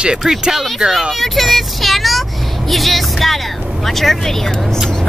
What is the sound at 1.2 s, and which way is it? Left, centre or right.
Speech, centre.